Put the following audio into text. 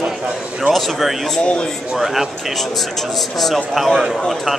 They're also very useful for applications such as self-powered or autonomous.